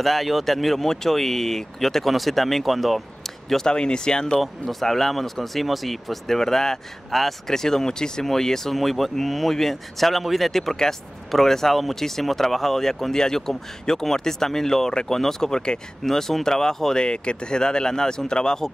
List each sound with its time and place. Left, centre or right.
0.0 s speech: centre
3.4 s speech: centre
4.4 s speech: centre